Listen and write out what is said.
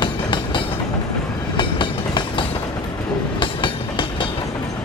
(no speech)